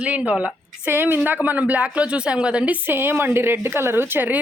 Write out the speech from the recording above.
డోలా same ఇందాక మనం బ్లాక్లో చూసాం కదండి, సేమ్ అండి, red colour cherry.